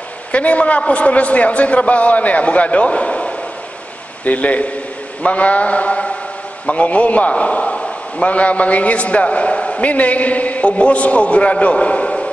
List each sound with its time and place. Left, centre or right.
0.3 s a man's voice: left